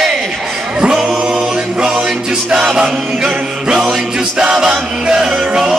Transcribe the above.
Rolling, rolling to Stavanger, rolling to Stavanger.